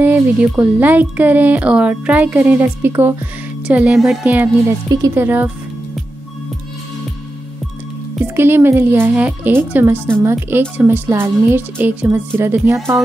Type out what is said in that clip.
Video को like करें और ट्राई करें रेसिपी को। चलें बढ़ते हैं अपनी रेसिपी की तरफ। इसके लिए मैंने लिया है 1 चम्मच नमक, 1 चम्मच लाल मिर्च, 1 चम्मच ज़ीरा धनिया।